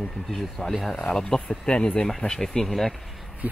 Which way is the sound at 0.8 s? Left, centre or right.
Centre.